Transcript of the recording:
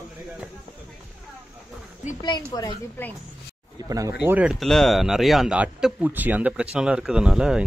Zipline போறேன், zipline. இப்போ நாங்கள் போகிற இடத்துல நிறையா அந்த அட்டைப்பூச்சி அந்த பிரச்சனைலாம் இருக்கிறதுனால.